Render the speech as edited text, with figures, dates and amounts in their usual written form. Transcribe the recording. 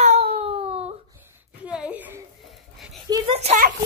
He's attacking.